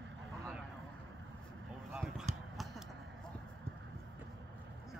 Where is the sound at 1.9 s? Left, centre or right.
Centre.